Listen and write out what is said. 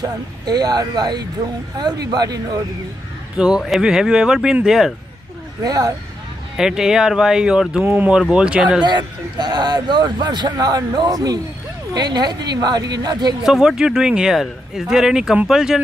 ARY, Dhoom, everybody knows me. So have you ever been there? Where? At ARY or Dhoom or Bol Channel? Those persons are know me. In Haidri Margi, nothing. So what you doing here? Is there any compulsion?